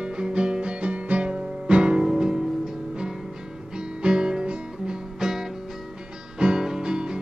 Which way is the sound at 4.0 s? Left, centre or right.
Right.